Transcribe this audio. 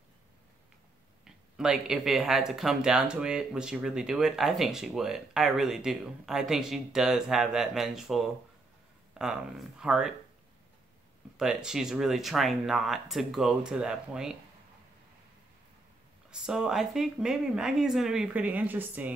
Like, if it had to come down to it, would she really do it? I think she would. I really do. I think she does have that vengeful heart, but she's really trying not to go to that point. So I think maybe Maggie's going to be pretty interesting.